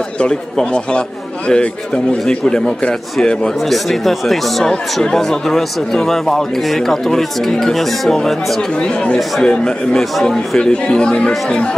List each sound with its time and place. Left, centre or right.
0.2 s a man's voice: centre
3.6 s speech: centre
8.7 s a man's voice: left
10.6 s speech: centre